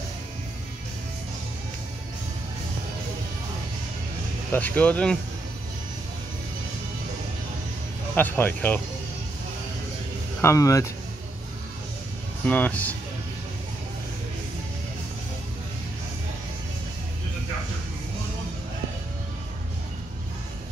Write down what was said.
Flash Gordon. That's quite cool. Hammered. Nice.